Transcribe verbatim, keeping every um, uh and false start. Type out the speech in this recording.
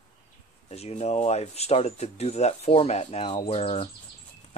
As you know, I've started to do that format now where